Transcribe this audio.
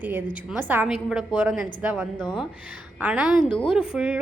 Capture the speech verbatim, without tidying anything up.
தெரியாது. சும்மா சாமி கும்பிட போகிறோம்னு நினச்சி தான் வந்தோம். ஆனால் இந்த ஊர் ஃபுல்.